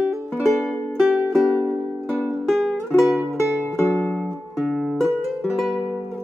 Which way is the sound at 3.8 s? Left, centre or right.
Left.